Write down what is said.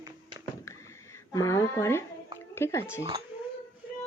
মাও করে, ঠিক আছে।